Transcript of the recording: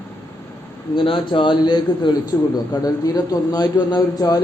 ഇങ്ങനെ ആ ചാലിലേക്ക് തെളിച്ചു കൊണ്ടുപോകും. കടൽ തീരത്തൊന്നായിട്ട് വന്ന ഒരു ചാല്.